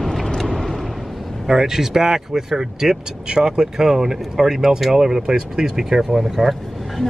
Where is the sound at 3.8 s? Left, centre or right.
Centre.